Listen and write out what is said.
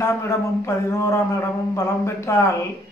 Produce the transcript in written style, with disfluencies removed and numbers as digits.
இடமும் 11ஆம் இடமும் பலம் பெற்றால்.